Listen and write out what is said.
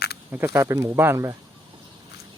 มันก็กลายเป็นหมู่บ้านไป